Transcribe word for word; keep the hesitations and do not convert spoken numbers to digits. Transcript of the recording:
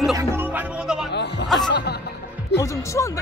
너무 많이 먹었나 봐. 어, 좀 추한데?